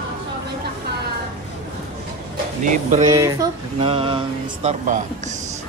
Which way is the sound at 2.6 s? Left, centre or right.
Right.